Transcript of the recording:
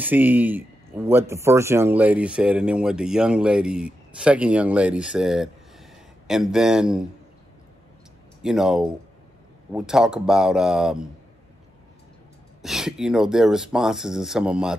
See what the first young lady said and then what the second young lady said. And then, you know, we'll talk about, you know, their responses and some of my